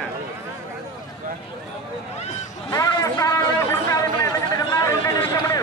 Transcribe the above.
మూడవ స్థానంలో కొనసాగుతున్న ఎడ్ల జత కన్నా 2 నిమిషములు.